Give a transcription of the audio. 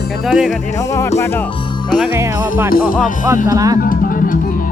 ก็ตอนนี้กฐินเฮามาฮอดวัดแล้ว กำลังแห่อ้อมบ้าน อ้อมศาลา